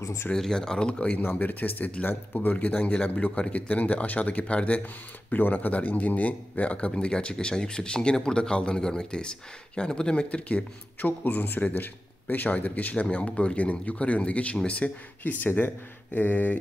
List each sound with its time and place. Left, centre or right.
0.3 s speech: centre
1.2 s speech: left
5.3 s speech: left